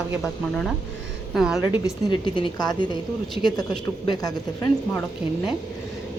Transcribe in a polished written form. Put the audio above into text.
ಶಾವಿಗೆ ಬಾತ್ ಮಾಡೋಣ. ಆಲ್ರೆಡಿ ಬಿಸಿನೀರು ಇಟ್ಟಿದ್ದೀನಿ, ಕಾದಿದೆ ಇದು. ರುಚಿಗೆ ತಕ್ಕಷ್ಟು ಉಪ್ಪು ಬೇಕಾಗುತ್ತೆ ಫ್ರೆಂಡ್ಸ್ ಮಾಡೋಕ್ಕೆ ಎಣ್ಣೆ.